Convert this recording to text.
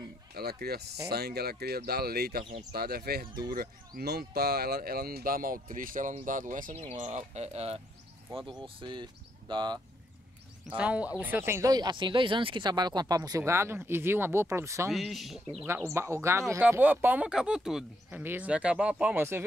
Ela cria sangue, ela cria, dá leite à vontade, é verdura. Não tá, ela não dá maltriste, ela não dá doença nenhuma. Quando você dá. Então, o senhor tem 2 anos que trabalha com a palma, o seu gado, e viu uma boa produção. Vixe. O gado. Não, acabou a palma, acabou tudo. É mesmo? Se acabar a palma, você vê.